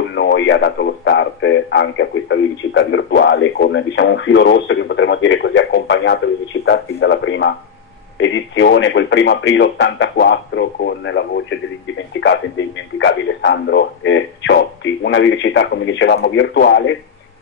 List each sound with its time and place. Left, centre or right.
0.1 s speech: left